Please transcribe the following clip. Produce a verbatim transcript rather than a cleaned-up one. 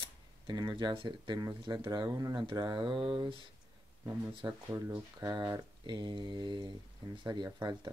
Tenemos ya tenemos la entrada uno, la entrada dos. Vamos a colocar, eh, ¿qué nos haría falta?